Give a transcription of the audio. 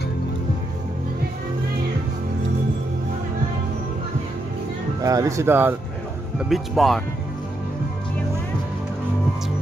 This is the beach bar.